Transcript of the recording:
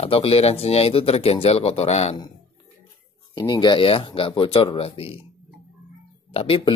Atau clearance-nya itu terganjal kotoran. Ini enggak ya, enggak bocor berarti. Tapi